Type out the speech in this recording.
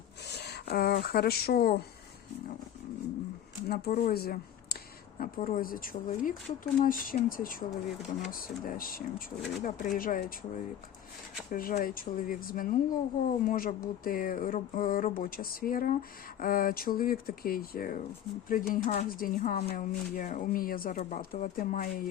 Хорошо, на порозі чоловік тут у нас, з чим цей чоловік до нас іде, з чим чоловік? Да, приїжджає чоловік. Приїжджає чоловік з минулого, може бути робоча сфера. Чоловік такий при деньгах, з деньгами, вміє зарабатувати, має.